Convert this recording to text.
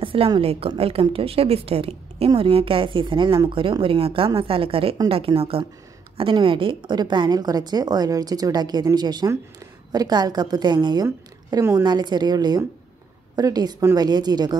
അസ്സലാമു അലൈക്കും, welcome to Shebees diary. ഈ മുരിങ്ങക്കായ സീസണിൽ നമുക്കൊരു മുരിങ്ങക്ക മസാലക്കറി ഉണ്ടാക്കി നോക്കാം. അതിനുവേണ്ടി ഒരു പാനിൽ കുറച്ച് ഓയിലൊഴിച്ച് ചൂടാക്കിയതിന് ശേഷം ഒരു 1/4 കപ്പ് തേങ്ങയും ഒരു 3-4 ചെറിയ ഉള്ളിയും ഒരു ടീസ്പൂൺ വലിയ ജീരകവും.